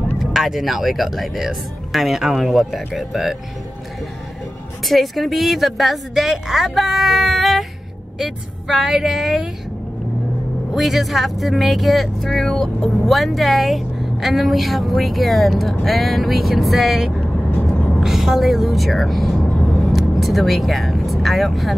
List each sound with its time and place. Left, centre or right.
0.2 s speech: centre
4.8 s speech: centre
10.7 s speech: centre
17.5 s vehicle: left
18.0 s speech: centre